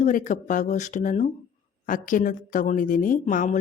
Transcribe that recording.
1.5 cup ಆಗುವಷ್ಟು ನಾನು ಅಕ್ಕಿಯನ್ನು ತಗೊಂಡಿದ್ದೀನಿ. ಮಾಮೂಲಿ.